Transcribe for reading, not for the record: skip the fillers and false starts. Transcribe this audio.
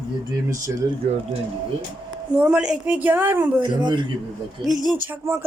Yediğimiz şeyleri gördüğün gibi Normal ekmek yanar mı böyle bak? kömür gibi bakın. Bildiğin çakmak.